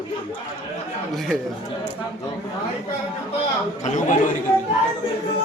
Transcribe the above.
खाली.